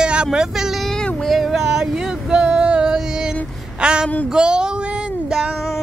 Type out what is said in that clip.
I'm Reveille, where are you going? I'm going down.